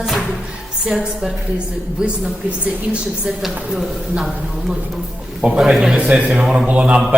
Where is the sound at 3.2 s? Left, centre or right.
Centre.